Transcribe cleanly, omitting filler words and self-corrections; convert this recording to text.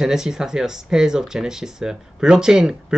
Genesis 하세요. Spells of Genesis. 블록체인.